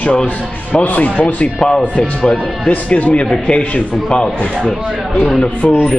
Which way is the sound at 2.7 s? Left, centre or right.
Left.